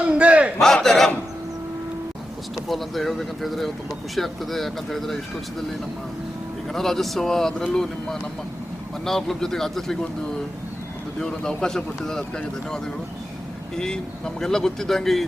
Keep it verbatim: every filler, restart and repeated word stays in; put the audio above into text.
First of all ಅಂತ ಹೇಳ್ಬೇಕಂತ ಹೇಳಿದ್ರೆ ತುಂಬ ಖುಷಿ ಆಗ್ತದೆ. ಯಾಕಂತ ಹೇಳಿದ್ರೆ ಇಷ್ಟು ವರ್ಷದಲ್ಲಿ ನಮ್ಮ ಈ ಗಣರಾಜ್ಯೋತ್ಸವ, ಅದರಲ್ಲೂ ನಿಮ್ಮ ನಮ್ಮ ಮನ್ನಾರ್ ಕ್ಲಬ್ ಜೊತೆಗೆ ಆಚರಿಸಲಿಕ್ಕೆ ಒಂದು ಒಂದು ದೇವರೊಂದು ಅವಕಾಶ ಕೊಟ್ಟಿದ್ದಾರೆ. ಅದಕ್ಕಾಗಿ ಧನ್ಯವಾದಗಳು. ಈ ನಮಗೆಲ್ಲ ಗೊತ್ತಿದ್ದಂಗೆ ಈ.